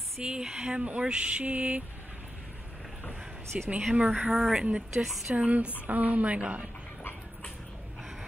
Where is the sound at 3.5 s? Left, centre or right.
Right.